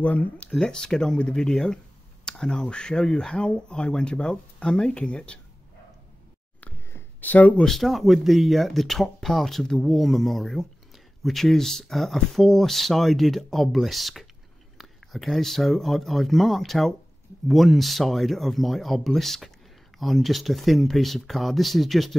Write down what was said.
Let's get on with the video and I'll show you how I went about making it. So we'll start with the top part of the war memorial, which is a four-sided obelisk. Okay, so I've marked out one side of my obelisk on just a thin piece of card. This is just